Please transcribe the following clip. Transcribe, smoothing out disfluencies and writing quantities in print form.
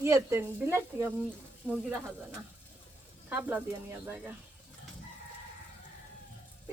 ইয়েতে বিলাত থেকে মুরগি রাখা যায় না, খাবলা দিয়ে নিয়ে জায়গা।